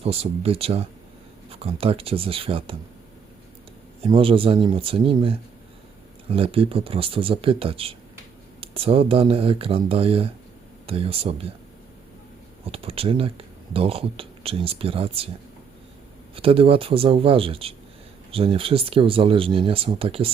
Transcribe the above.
Sposób bycia w kontakcie ze światem. I może zanim ocenimy, lepiej po prostu zapytać, co dany ekran daje tej osobie. Odpoczynek, dochód czy inspirację. Wtedy łatwo zauważyć, że nie wszystkie uzależnienia są takie